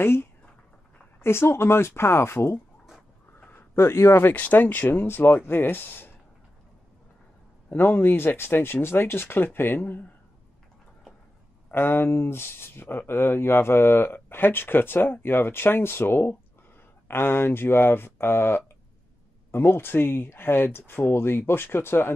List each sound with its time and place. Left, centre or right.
0.0 s speech: left
3.7 s speech: left
4.4 s speech: left
7.7 s speech: left
11.7 s speech: left